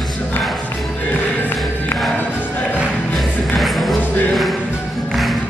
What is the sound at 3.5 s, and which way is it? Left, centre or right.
Music, centre.